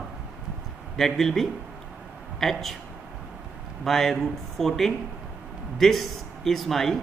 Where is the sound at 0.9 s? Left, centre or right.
Centre.